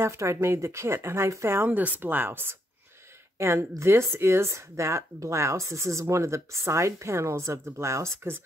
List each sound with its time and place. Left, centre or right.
0.0 s speech: right
3.3 s speech: right